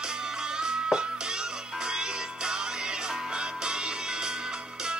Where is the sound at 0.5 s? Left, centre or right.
Centre.